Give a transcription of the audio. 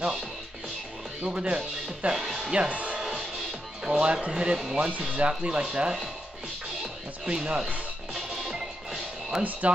No. Go over there. Hit that. Yes. Oh, I have to hit it once exactly like that? That's pretty nuts. Unstoppable.